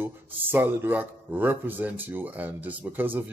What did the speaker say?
Solid Rock represents you, and just because of